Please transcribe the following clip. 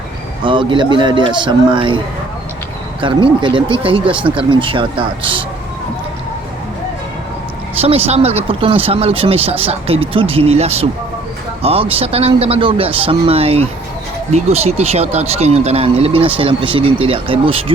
O gilabi na diya sa may Carmen kay Dante Cahigas ng Carmen, shoutouts. Sa may Samal kay Porto ng Samal ug sa may Sasa kay Bitud Hinilaso. Og sa tanang damador diya sa may Digos City, shoutouts kay inyong tanan. Ilabi na sa ilang presidente diya kay Boss.